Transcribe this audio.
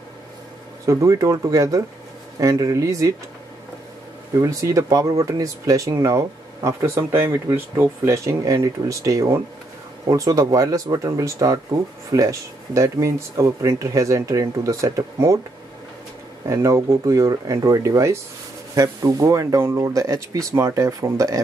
So do it all together and release it. You will see the power button is flashing now. After some time it will stop flashing and it will stay on. Also the wireless button will start to flash. That means our printer has entered into the setup mode. And now go to your Android device. You have to go and download the HP Smart app from the App